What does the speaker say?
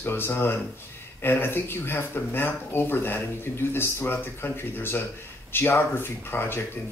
Goes on. And I think you have to map over that, and you can do this throughout the country. There's a geography project in